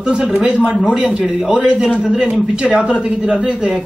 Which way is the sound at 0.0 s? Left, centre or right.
Centre.